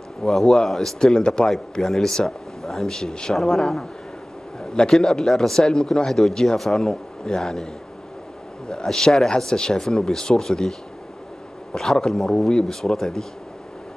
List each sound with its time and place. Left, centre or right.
0.2 s a man's voice: centre
0.9 s a man's voice: centre
1.5 s a man's voice: centre
5.6 s a man's voice: centre